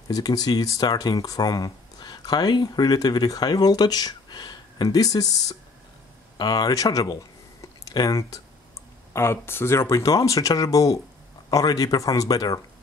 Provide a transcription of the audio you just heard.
As you can see, it's starting from high, relatively high voltage, and this is rechargeable. And at 0.2 amps, rechargeable already performs better.